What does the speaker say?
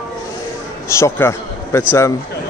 Shocker. But.